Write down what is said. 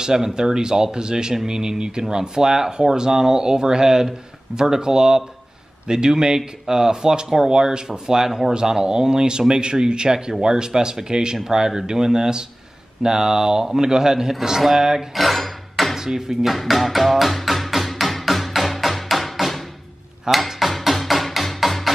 730s all position, meaning you can run flat, horizontal, overhead, vertical up. They do make flux core wires for flat and horizontal only, so make sure you check your wire specification prior to doing this. Now, I'm gonna go ahead and hit the slag and see if we can get it knocked off. Hot.